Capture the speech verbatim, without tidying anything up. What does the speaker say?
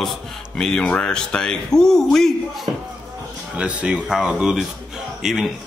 Medium rare steak. Ooh wee. Let's see how good is. Even.